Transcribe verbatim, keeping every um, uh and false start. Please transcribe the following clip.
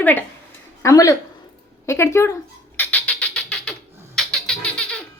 బేట అమ్ములు, ఇక్కడ చూడు.